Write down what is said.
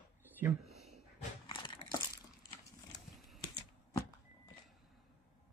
7.